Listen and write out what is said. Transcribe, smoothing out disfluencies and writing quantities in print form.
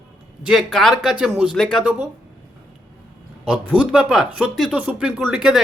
যে কার কাছে মুচলেকা দেবো। অদ্ভুত ব্যাপার, সত্যি তো সুপ্রিম কোর্ট লিখে দেয়।